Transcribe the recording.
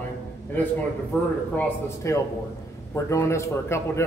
And it's going to divert it across this tailboard. We're doing this for a couple different